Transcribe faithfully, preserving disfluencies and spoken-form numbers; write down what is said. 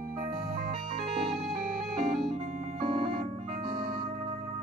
(no speech)